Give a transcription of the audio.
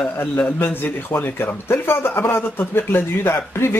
المنزل إخواني الكرام. بالتالي عبر هذا التطبيق الذي يدعى.